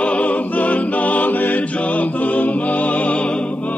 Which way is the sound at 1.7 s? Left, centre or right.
Left.